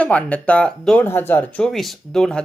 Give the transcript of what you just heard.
मान्यता 2024 दोन.